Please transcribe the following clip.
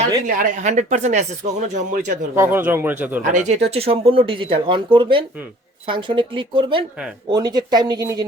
আর 100% assess, কখনো ঝমমরিচা ধরবে না। কখনো জং মরিচা ধরবে না। আর এই যে এটা হচ্ছে সম্পূর্ণ ডিজিটাল, অন করবেন, ফাংশনে ক্লিক করবেন, ও নিজের টাইম নিজে নিজে।